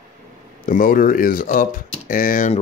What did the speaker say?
The motor is up and